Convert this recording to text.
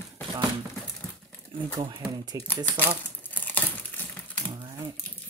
Let me go ahead and take this off. All right.